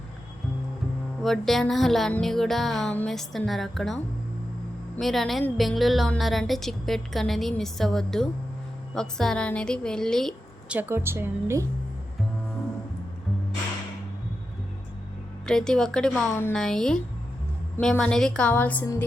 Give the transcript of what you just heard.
వడ్డానాలు అన్నీ కూడా అమ్మేస్తున్నారు అక్కడ. మీరు అనేది బెంగళూరులో ఉన్నారంటే చిక్పేట్కి అనేది మిస్ అవ్వద్దు. ఒకసారి అనేది వెళ్ళి చెక్అవుట్ చేయండి. ప్రతి ఒక్కటి బాగున్నాయి. మేము అనేది కావాల్సింది.